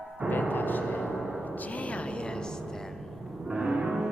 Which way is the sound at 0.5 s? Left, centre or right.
Left.